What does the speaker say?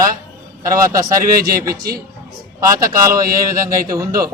తర్వాత సర్వే చేయించి పాత కాలువ ఏ విధంగా అయితే ఉందో.